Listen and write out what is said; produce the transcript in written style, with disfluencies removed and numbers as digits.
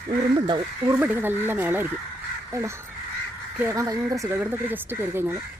ഉറുമ്പുണ്ടാവും. ഉറുമ്പുണ്ടെങ്കിൽ നല്ല മേളമായിരിക്കും. വേണ്ട, കയറാൻ ഭയങ്കര സുഖം. ഇവിടെ നിന്നൊക്കെ ജസ്റ്റ് കയറി കഴിഞ്ഞാൽ.